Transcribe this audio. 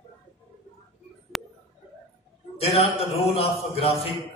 There are the role of graphic.